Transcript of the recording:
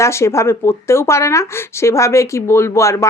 সেভাবে পরতেও পারে না, সেভাবে কি বলবো আর।